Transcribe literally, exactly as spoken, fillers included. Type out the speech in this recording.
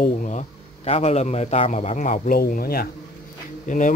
Nữa, cá phải lên meta mà bản màu blue nữa nha. Chứ nếu.